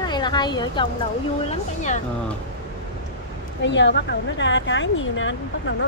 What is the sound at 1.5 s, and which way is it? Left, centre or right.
Speech, left.